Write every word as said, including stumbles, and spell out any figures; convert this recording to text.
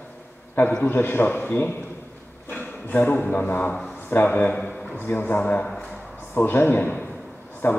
Tak duże środki zarówno na sprawy związane z tworzeniem stałych